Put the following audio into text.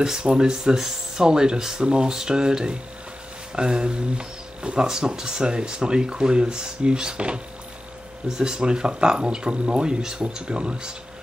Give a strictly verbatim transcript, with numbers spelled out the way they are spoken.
This one is the solidest, the more sturdy, um, but that's not to say it's not equally as useful as this one. In fact, that one's probably more useful, to be honest.